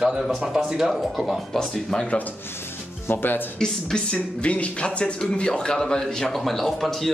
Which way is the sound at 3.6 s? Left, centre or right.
Centre.